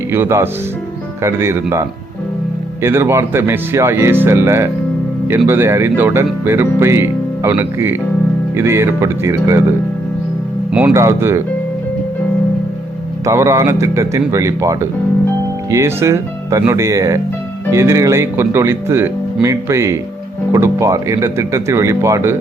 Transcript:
யூதாஸ் கருதியிருந்தான். எதிர்பார்த்த மெஸ்ஸியா இயேசு அல்ல என்பதை அறிந்தவுடன் வெறுப்பை அவனுக்கு இது ஏற்படுத்தியிருக்கிறது. மூன்றாவது, தவறான திட்டத்தின் வெளிப்பாடு. இயேசு தன்னுடைய எதிரிகளை கொன்றொழித்து மீட்பை கொடுப்பார் என்ற திட்டத்தின் வெளிப்பாடு.